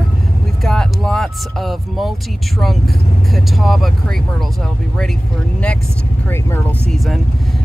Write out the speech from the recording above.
We've got lots of multi-trunk Catawba crape myrtles that'll be ready for next crape myrtle season.